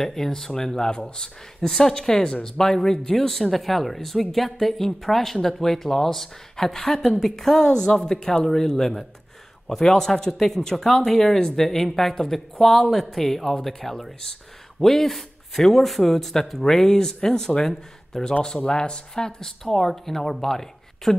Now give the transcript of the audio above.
The insulin levels. In such cases, by reducing the calories, we get the impression that weight loss had happened because of the calorie limit. What we also have to take into account here is the impact of the quality of the calories. With fewer foods that raise insulin, there is also less fat stored in our body.